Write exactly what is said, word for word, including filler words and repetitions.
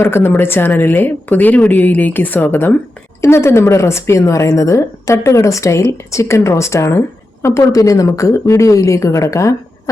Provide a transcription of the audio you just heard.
എല്ലാവർക്കും നമ്മുടെ ചാനലിലെ പുതിയൊരു വീഡിയോയിലേക്ക് സ്വാഗതം. ഇന്നത്തെ നമ്മുടെ റെസിപ്പി എന്ന് പറയുന്നത് തട്ടുകട style chicken roast ആണ്. അപ്പോൾ പിന്നെ നമുക്ക് വീഡിയോയിലേക്ക് കടക്കാം.